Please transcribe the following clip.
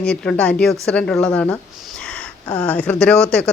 അടങ്ങിയിട്ടുണ്ട്. Anti oxidant ഉള്ളതാണ്. ഹൃദ്രോഗത്തെയൊക്കെ.